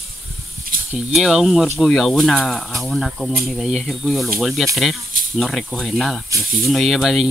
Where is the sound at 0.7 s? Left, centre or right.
Right.